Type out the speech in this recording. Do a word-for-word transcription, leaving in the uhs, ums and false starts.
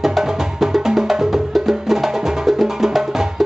(no speech)